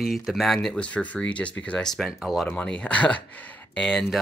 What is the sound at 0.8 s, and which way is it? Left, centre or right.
Speech, left.